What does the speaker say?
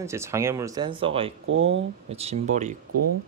이제 장애물 센서가 있고 짐벌이 있고.